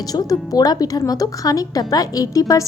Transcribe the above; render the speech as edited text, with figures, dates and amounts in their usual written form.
তো পোড়া পিঠার মতো খানিকটা প্রায় 80%